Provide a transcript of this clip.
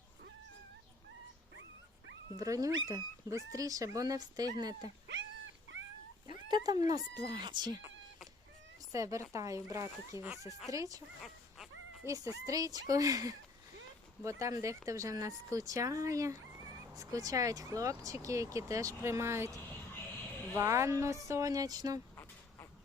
Бронюйте бистріше, бо не встигнете. А хто там нас плаче? Все, вертаю братиків і сестричок. І сестричку, бо там дехто вже в нас скучає. Скучають хлопчики, які теж приймають ванну сонячну.